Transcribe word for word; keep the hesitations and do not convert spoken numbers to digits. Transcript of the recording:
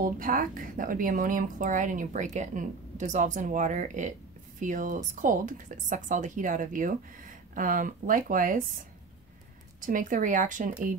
Cold pack, that would be ammonium chloride, and you break it and it dissolves in water, it feels cold because it sucks all the heat out of you. Um, likewise, to make the reaction A